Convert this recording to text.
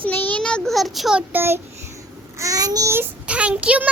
नाही ना, घर छोट आहे. आणि thank you.